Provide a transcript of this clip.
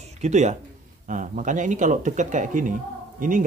Gitu ya. Nah, makanya ini kalau dekat kayak gini, ini.